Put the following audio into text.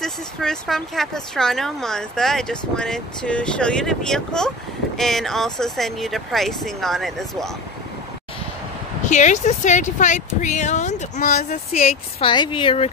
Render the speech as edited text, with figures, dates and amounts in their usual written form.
This is Bruce from Capistrano Mazda. I just wanted to show you the vehicle and also send you the pricing on it as well. Here's the certified pre-owned Mazda CX-5. You're